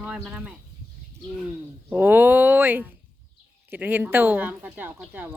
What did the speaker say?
ห้อยมานะแม่ โอ้ย คิดว่าเห็นโต ถามเขาเจ้า เขาเจ้า